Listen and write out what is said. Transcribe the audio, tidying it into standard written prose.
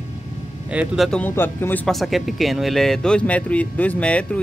É tudo atumultuado, porque o meu espaço aqui é pequeno. Ele é 2 metros, 2 metros.